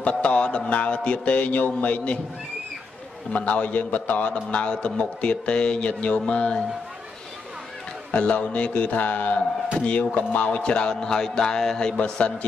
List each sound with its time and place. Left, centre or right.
0.0 s a man's voice: left
3.3 s a man's voice: left
8.1 s a man's voice: left
9.8 s music: left
12.0 s a man's voice: left